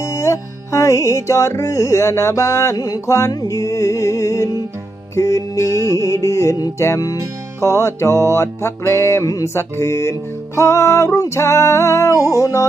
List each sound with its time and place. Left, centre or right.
0.0 s music: left
2.7 s music: left
5.6 s music: right
5.9 s music: left